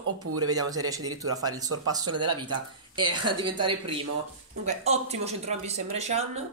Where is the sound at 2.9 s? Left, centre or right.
Centre.